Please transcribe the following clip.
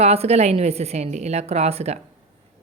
క్రాస్గా లైన్ వేసేసేయండి. ఇలా క్రాస్గా.